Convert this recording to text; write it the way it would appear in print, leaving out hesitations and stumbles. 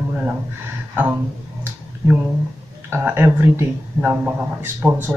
Mo na lang yung everyday na maka-sponsor.